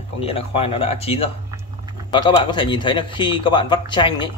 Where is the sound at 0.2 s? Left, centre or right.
Left.